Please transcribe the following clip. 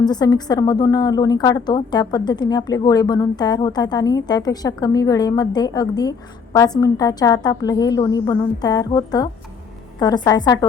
जसं मिक्सरमधून लोणी काढतो त्या पद्धतीने आपले गोळे बनवून तयार होत आहेत आणि त्यापेक्षा कमी वेळेमध्ये अगदी 5 मिनिटाच्या आत आपलं हे लोणी बनवून तयार होतं. तर सायसाटो.